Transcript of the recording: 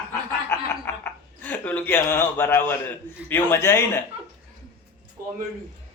પેલું કે હા, બરાબર. એવું મજા આવી ને? કોમેડી.